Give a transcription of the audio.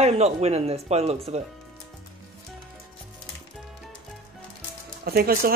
I am not winning this by the looks of it. I think I still